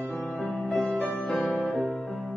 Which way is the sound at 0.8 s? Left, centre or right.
Left.